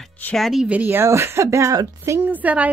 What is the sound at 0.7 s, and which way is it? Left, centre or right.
Speech, right.